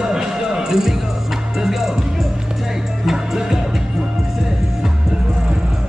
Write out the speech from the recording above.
Let's go. Let's go. Take, let's go. Set, let's ride.